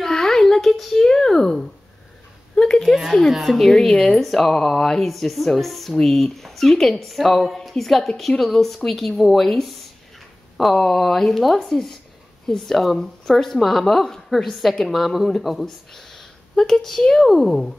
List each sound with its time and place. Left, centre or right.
0.0 s a sound: centre
2.8 s speech: centre
3.9 s speech: left
4.2 s speech: centre